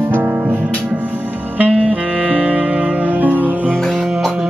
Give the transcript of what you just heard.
かっこいい。